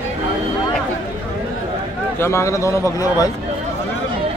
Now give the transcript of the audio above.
क्या मांग रहे हैं दोनों बकरियों को भाई?